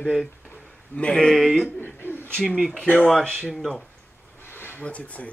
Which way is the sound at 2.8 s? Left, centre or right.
Left.